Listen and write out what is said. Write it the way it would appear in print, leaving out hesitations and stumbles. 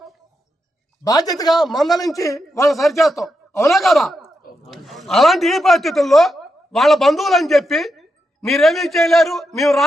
బాధ్యతగా మందలించి వాళ్ళని సరిచేస్తాం, అవునా కదా? అలాంటి ఈ పరిస్థితుల్లో వాళ్ళ బంధువులు అని చెప్పి మీరేమీ చేయలేరు, మేము.